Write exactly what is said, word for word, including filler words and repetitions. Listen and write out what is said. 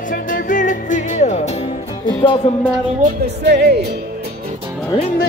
They really feel. It doesn't matter what they say. In the